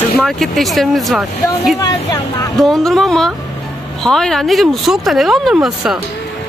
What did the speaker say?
Markette işlerimiz var. Dondurma alacağım ben. Dondurma mı? Hayır anneciğim, bu soğukta ne dondurması?